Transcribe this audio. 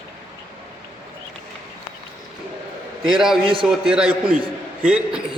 1320 व 1319 हे.